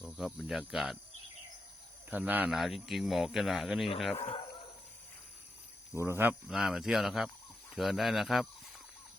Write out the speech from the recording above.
ดูครับบรรยากาศ ถ้าหน้าหนาวจริงๆหมอกจะหนาก็นี่ครับ ดูนะครับน่ามาเที่ยวนะครับ เชิญได้นะครับ